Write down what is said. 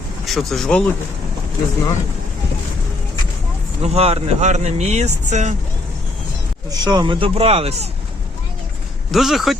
Що це, жолуді? Не знаю. Ну гарне, гарне місце. Ну що, ми добрались. Дуже.